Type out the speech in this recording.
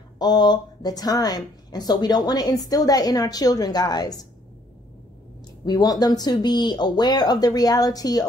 all the time. And so we don't want to instill that in our children, guys. We want them to be aware of the reality.